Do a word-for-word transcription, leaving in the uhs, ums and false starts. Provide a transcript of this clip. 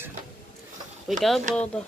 We gotta build.